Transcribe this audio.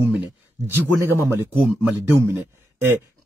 Minɛ jiko nɛgɛ ma Mali ko malidenw minɛ.